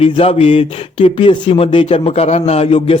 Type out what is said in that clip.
जावीत. KPSCमध्ये चर्मकारांना योग्य.